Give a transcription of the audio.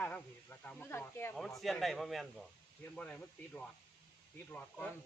ทั้งผิดแล้วก็มา อยู่ทางแก้ม อ๋อมันเสียนได้บ่แม่นบ่ เขียนบ่ได้มันติดหลอด ติดหลอดก่อน